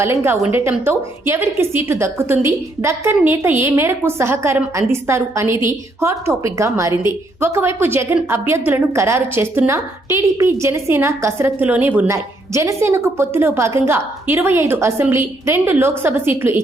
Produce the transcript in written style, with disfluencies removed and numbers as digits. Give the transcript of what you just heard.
బలంగా ఉండటంతో ఎవరికి సీటు దక్కుతుంది, దక్కని నేత ఏ మేరకు సహకారం అందిస్తారు అనేది హాట్ టాపిక్ గా మారింది. ఒకవైపు జగన్ అభ్యర్థులను ఖరారు చేస్తున్నా టీడీపీ, జనసేన కసరత్తులోనే ఉన్నాయి. జనసేనకు పొత్తులో భాగంగా 25 అసెంబ్లీ, 2 లోక్సభ సీట్లు.